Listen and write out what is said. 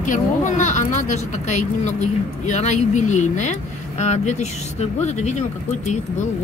Лакирована, она даже такая немного, она юбилейная. 2006 год, это, видимо, какой-то их был.